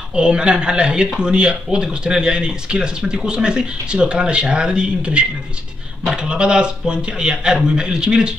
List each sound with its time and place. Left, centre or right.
0.1 s speech: right